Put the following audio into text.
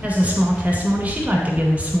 Has a small testimony she'd like to give this morning.